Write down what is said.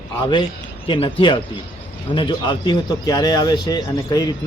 આવે કે નથી આવતી, અને જો આવતી હોય તો ક્યારે આવે છે અને કઈ રીતના.